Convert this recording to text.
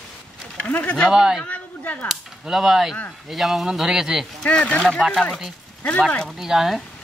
আমার কাছে দুলা ভাই। জামাইবাবুর জায়গা। দুলা ভাই, এই যে আমার উনুন ধরে গেছে। হ্যাঁ, আমরা বাটা বটি, বাটা বটি যা। হ্যাঁ।